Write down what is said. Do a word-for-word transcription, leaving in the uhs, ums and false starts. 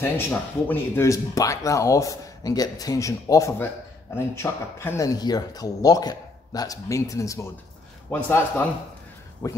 Tensioner. What we need to do is back that off and get the tension off of it, and then chuck a pin in here to lock it. That's maintenance mode. Once that's done, we can